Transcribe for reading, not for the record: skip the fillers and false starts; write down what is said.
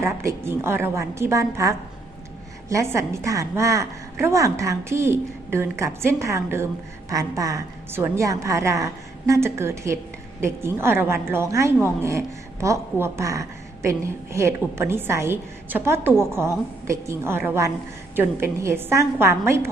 รับเด็กหญิงอรวรรณที่บ้านพัก และสันนิษฐานว่าระหว่างทางที่เดินกลับเส้นทางเดิมผ่านป่าสวนยางพารา น่าจะเกิดเหตุเด็กหญิงอรวรรณร้องไห้งองแง เพราะกลัวป่าเป็นเหตุอุปนิสัย เฉพาะตัวของเด็กหญิงอรวรรณจนเป็นเหตุสร้างความไม่พ